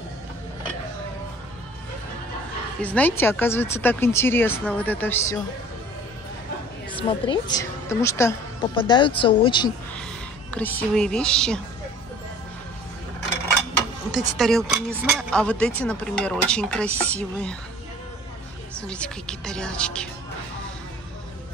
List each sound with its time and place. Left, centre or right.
2.8 s a woman's voice: centre
6.9 s a woman's voice: centre
10.5 s speech: centre
14.1 s speech: centre
18.8 s speech: centre